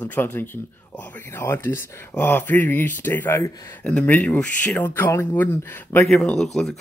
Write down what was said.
And Trump thinking, oh, we can hide this. Oh, if you Steve-O, and the media will shit on Collingwood and make everyone look like the